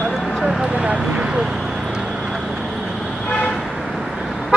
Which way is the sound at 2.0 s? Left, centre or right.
Centre.